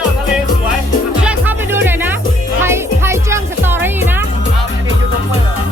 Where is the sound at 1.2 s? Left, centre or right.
Centre.